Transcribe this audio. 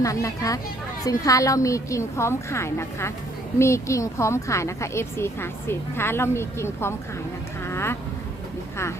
นั้นนะคะ สินค้าเรามีกิ่งพร้อมขายนะคะ มีกิ่งพร้อมขายนะคะ FC ค่ะ สินค้าเรามีกิ่งพร้อมขายนะคะ นี่ค่ะ